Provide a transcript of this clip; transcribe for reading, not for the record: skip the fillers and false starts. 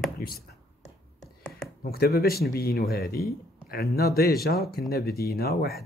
plus 1. Donc دابا باش نبينو هادي، عندنا déjà كنا بدينا واحد.